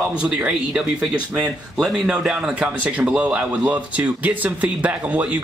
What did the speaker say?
Problems with your AEW figures, man? Let me know down in the comment section below. I would love to get some feedback on what you